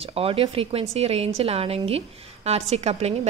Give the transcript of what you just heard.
Audio frequency റേഞ്ചിലാണെങ്കിൽ RC coupling.